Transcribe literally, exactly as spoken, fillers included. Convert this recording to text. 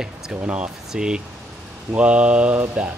It's going off. See? Love that.